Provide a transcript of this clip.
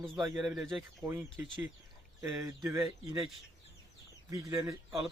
Gelebilecek koyun, keçi, düve, inek bilgilerini alıp.